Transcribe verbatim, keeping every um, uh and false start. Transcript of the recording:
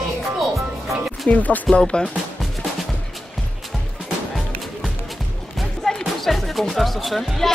Cool. Niet afgelopen. Is dat een contest of zo?